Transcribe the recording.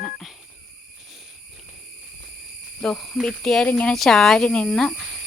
ഭിത്തിയേലിങ്ങനെ ചാരി നിന്ന്.